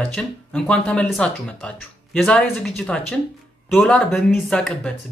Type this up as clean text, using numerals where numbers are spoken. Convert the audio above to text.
እንኳን ተመልሳችሁ መጣችሁ። የዛሬ ዝግጅታችን ዶላር በሚዛቅበት